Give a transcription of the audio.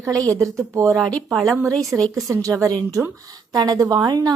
எதிர்த்துப் போராடி பலமுறை சிறைக்கு சென்றவர் என்றும், தனது வாழ்நாளில்.